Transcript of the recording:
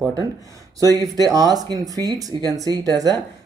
Important. So if they ask in feet, you can see it as a